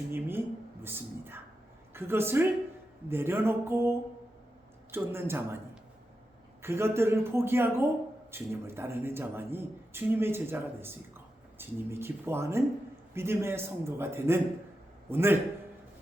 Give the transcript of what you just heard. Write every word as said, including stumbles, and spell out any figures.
주님이 묻습니다. 그것을 내려놓고 쫓는 자만이, 그것들을 포기하고 주님을 따르는 자만이 주님의 제자가 될 수 있고 주님이 기뻐하는 믿음의 성도가 되는 오늘.